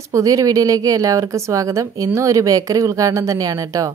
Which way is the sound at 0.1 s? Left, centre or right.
Right.